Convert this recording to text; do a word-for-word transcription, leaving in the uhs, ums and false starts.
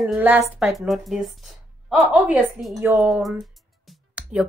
Last but not least, oh, obviously your your.